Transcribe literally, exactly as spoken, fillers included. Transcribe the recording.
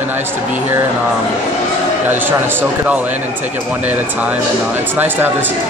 Nice to be here, and um, yeah, just trying to soak it all in and take it one day at a time. And uh, it's nice to have this.